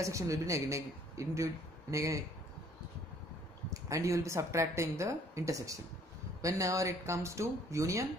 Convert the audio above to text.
Intersection will be negative, and you will be subtracting the intersection. Whenever it comes to union,